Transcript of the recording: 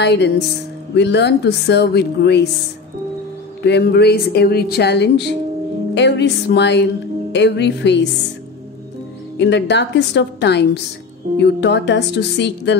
Guidance, we learn to serve with grace, to embrace every challenge, every smile, every face. In the darkest of times, you taught us to seek the